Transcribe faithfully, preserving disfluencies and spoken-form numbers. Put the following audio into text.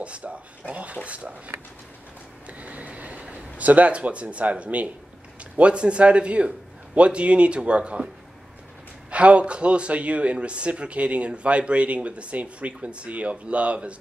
Stuff, awful stuff. So that's what's inside of me. What's inside of you? What do you need to work on? How close are you in reciprocating and vibrating with the same frequency of love as